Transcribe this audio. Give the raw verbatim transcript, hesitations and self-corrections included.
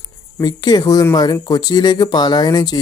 മിക്ക യഹൂദന്മാരും കൊച്ചിയിലേക്ക് പലായനം.